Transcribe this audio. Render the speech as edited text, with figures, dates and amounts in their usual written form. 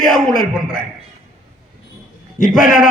ஊழல் பண்றாங்க. இப்ப என்னடா?